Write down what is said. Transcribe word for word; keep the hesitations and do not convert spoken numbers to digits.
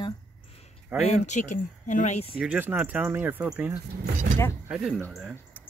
Are you? And chicken and rice. You- You're just not telling me you're Filipino? Yeah. I didn't know that.